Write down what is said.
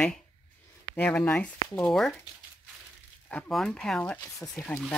They have a nice floor up on pallets. Let's see if I can back.